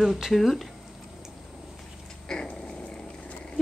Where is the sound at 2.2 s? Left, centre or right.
Centre.